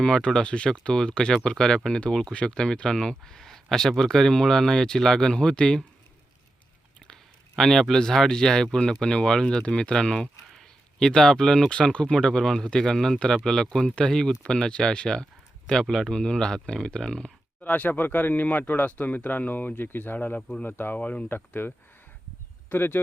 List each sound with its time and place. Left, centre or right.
0.0 s speech: centre
7.0 s speech: centre
17.6 s speech: left
20.7 s speech: left
21.3 s speech: left
22.7 s speech: left